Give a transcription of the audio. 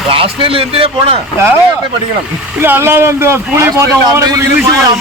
Australia എന്തിനാ പോണ? പഠിക്കണം. ഇല്ല, അല്ലാതെ എന്തുവാ സ്കൂളിൽ പോകുന്ന ഓനെ കൊണ്ട് ഇംഗ്ലീഷ് പറയും.